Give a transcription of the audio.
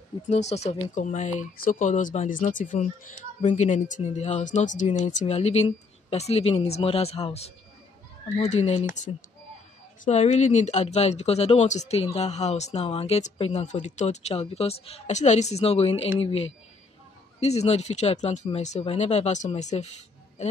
With no source of income. My so-called husband is not even bringing anything in the house, not doing anything. We are still living in his mother's house. I'm not doing anything. So I really need advice because I don't want to stay in that house now and get pregnant for the third child, because I see that this is not going anywhere. This is not the future I planned for myself. I never ever saw myself. I